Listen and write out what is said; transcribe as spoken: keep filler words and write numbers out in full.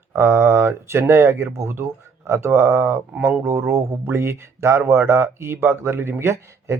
ಚೆನ್ನೈ ಆಗಿರಬಹುದು ಅಥವಾ ಮಂಗಳೂರು, ಹುಬ್ಬಳ್ಳಿ, ಧಾರವಾಡ ಈ ಭಾಗದಲ್ಲಿ ನಿಮಗೆ.